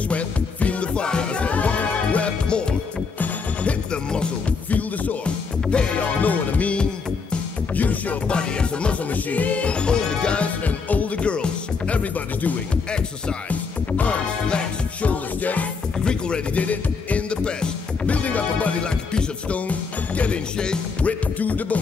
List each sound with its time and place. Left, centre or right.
0.1 s music: left
3.9 s music: centre
4.6 s music: left
6.2 s music: left
8.3 s music: left
9.1 s music: left
16.0 s music: centre
16.5 s music: left
20.5 s music: centre
21.0 s music: left